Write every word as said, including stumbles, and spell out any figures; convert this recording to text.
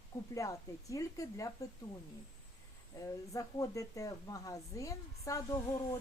Купляти тільки для петуній. Е, Заходите в магазин садогород.